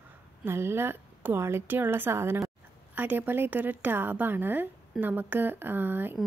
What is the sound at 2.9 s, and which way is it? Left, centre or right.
Speech, right.